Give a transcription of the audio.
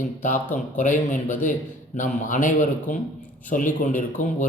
தாக்கம் குறையும் என்பது நம் அனைவருக்கும் சொல்லிக் கொண்டிருக்கும்.